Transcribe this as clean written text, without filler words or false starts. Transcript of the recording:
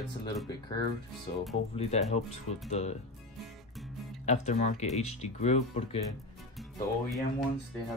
It's a little bit curved, so hopefully that helps with the aftermarket HD grill, porque the OEM ones, they have